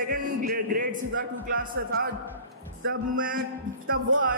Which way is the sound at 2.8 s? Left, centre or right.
Right.